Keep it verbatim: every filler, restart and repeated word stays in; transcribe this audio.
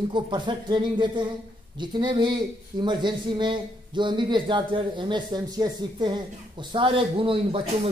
इनको perfect training देते हैं। जितने भी इमरजेंसी में जो M B B S doctor, M S, M C S सीखते हैं, वो सारे गुणों इन बच्चों में।